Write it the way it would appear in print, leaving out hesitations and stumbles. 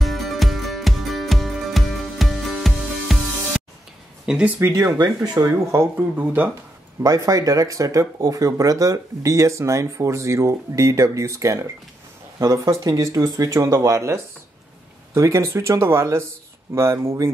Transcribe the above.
In this video, I'm going to show you how to do the Wi-Fi direct setup of your Brother DS940DW scanner. Now the first thing is to switch on the wireless. So we can switch on the wireless by moving